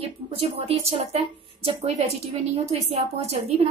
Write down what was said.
ये मुझे बहुत ही अच्छा लगता है जब कोई वेजिटेबल नहीं हो तो इसे आप बहुत जल्दी बना।